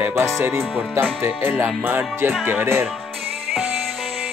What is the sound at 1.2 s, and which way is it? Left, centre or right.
Speech, right.